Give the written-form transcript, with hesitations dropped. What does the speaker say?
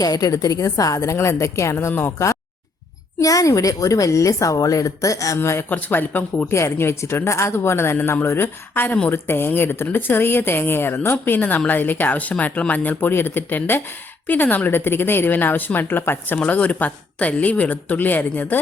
ആയിട്ട് എടുത്തിരിക്കുന്ന സാധനങ്ങൾ എന്തൊക്കെയാണെന്ന് നോക്കാം. ഞാനിവിടെ ഒരു വലിയ സവോള എടുത്ത് കുറച്ച് വലിപ്പം കൂട്ടി അരിഞ്ഞു വെച്ചിട്ടുണ്ട്. അതുപോലെ തന്നെ നമ്മളൊരു അരമുറി തേങ്ങ എടുത്തിട്ടുണ്ട്, ചെറിയ തേങ്ങയായിരുന്നു. പിന്നെ നമ്മൾ അതിലേക്ക് ആവശ്യമായിട്ടുള്ള മഞ്ഞൾപ്പൊടി എടുത്തിട്ടുണ്ട്. പിന്നെ നമ്മൾ എടുത്തിരിക്കുന്ന എരിവിന് ആവശ്യമായിട്ടുള്ള പച്ചമുളക്, ഒരു 10 അല്ലി വെളുത്തുള്ളി അരിഞ്ഞത്.